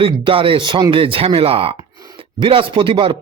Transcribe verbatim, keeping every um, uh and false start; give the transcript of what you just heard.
খরিদ্দারের সঙ্গে ঝামেলা। বৃহস্পতিবার।